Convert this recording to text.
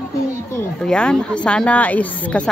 So yan, sana is kasama.